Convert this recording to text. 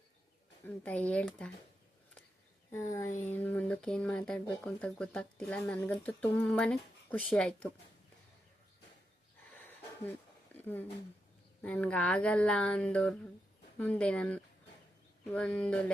ಅಂತ ಹೇಳ್ತಾ, ಏನು ಮುಂದಕ್ಕೆ ಏನು ಮಾತಾಡಬೇಕು ಅಂತ ಗೊತ್ತಾಗ್ತಿಲ್ಲ. ನನಗಂತೂ ತುಂಬಾ ಖುಷಿ ಆಯಿತು. ನನಗಾಗಲ್ಲ ಅಂದೋರು ಮುಂದೆ ನಾನು ಒಂದು.